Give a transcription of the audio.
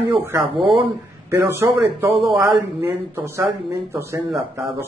Jabón, pero sobre todo alimentos, alimentos enlatados.